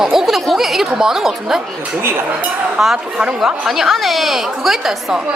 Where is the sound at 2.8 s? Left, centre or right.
Centre.